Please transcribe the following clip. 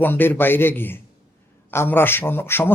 গণ্ডির বাইরে গিয়ে আমরা সমস্ত।